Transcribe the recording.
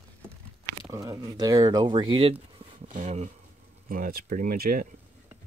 And there it overheated, and that's pretty much it.